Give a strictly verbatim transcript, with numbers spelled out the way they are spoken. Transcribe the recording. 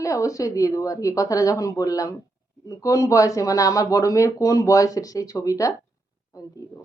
অবশ্যই দিয়ে দেবো আর কি, কথাটা যখন বললাম কোন বয়সে, মানে আমার বড় মেয়ের কোন বয়সের সেই ছবিটা আমি দিয়ে দেবো।